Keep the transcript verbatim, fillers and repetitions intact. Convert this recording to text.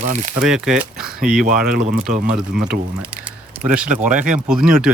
അതാണ് ഇത്രയൊക്കെ ഈ വാഴകൾ വന്നിട്ട് അവന്മാർ തിന്നിട്ട് പോകുന്നത്. ഒരു രക്ഷയില്ല. കുറേയൊക്കെ ഞാൻ പൊതിഞ്ഞ് കെട്ടി.